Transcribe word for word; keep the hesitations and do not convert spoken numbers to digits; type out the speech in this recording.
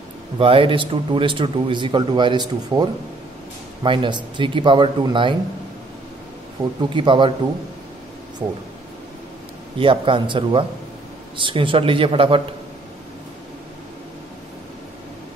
Y raise to two raise to two is equal to y raise to four minus three की power to nine four two की power to four. ये आपका answer हुआ। Screenshot लीजिए फटाफट।